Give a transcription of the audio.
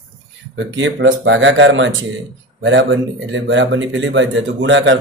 કે પ્લસ ભાગાકારમાં છે, બરાબર, એટલે બરાબરની પેલી બાજુ જાય તો ગુણાકાર.